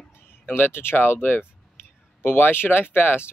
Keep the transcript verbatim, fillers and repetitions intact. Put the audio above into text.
and let the child live. But why should I fast?